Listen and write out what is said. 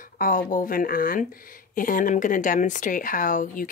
all woven on, and I'm going to demonstrate how you